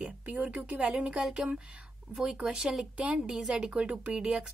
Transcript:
है। P और Q की वैल्यू निकाल के हम वो इक्वेशन लिखते हैं dz equal to P dx।